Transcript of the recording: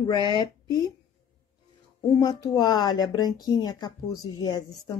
Wrap, uma toalha branquinha, capuz e viés estampado.